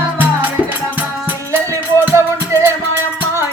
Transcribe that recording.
ఇల్లెల్లిపోతా ఉంటే మాయమ్మ.